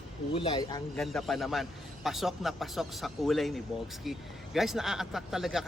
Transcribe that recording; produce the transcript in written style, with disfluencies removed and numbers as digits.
Kulay, ang ganda pa naman. Pasok na pasok sa kulay ni Bogski. Guys, naa-attract talaga.